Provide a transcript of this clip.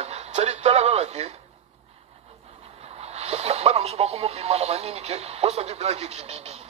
C'est-à-dire, tala kaka ke bana mosusu bakomobima na banini ke osandi mpena ke kididi.